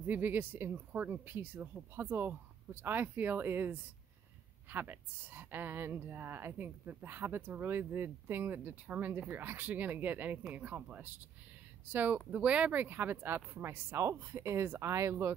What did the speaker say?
The biggest important piece of the whole puzzle, which I feel is habits. And I think that the habits are really the thing that determines if you're actually going to get anything accomplished. So the way I break habits up for myself is I look